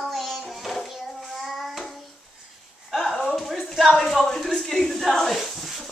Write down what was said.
Uh-oh, where's the dolly going? Who's getting the dolly?